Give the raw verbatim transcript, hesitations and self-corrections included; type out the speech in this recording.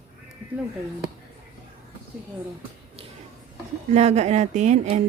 Itlog ba yun? Siguro. Laga natin and